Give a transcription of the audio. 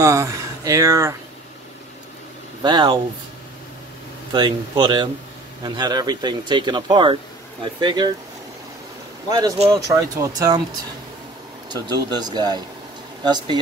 Air valve thing put in and had everything taken apart, I figured might as well try to attempt to do this guy.